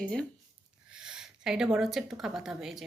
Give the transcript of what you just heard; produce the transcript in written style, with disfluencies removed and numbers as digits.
এই যে শাড়িটা বড় হচ্ছে, একটু খাপাতে হবে। এই যে।